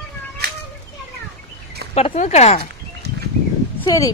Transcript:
പുറത്ത് നിക്കണ? ശരി.